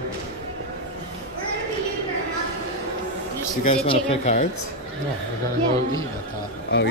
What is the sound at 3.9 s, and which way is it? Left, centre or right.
Speech, left.